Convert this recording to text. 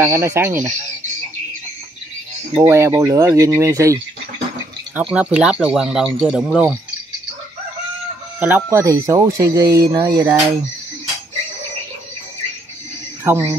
Cái nó sáng như nè. Bô e bô lửa zin nguyên si. Ốc nắp phi láp là hoàn toàn chưa đụng luôn. Cái lóc thì số CG nó về đây.